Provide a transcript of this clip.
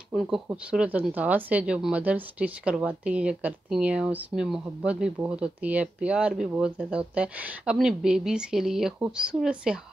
उनको खूबसूरत अंदाज से जो मदर स्टिच करवाती हैं या करती हैं, उसमें मोहब्बत भी बहुत होती है, प्यार भी बहुत ज़्यादा होता है। अपनी बेबीज़ के लिए खूबसूरत से।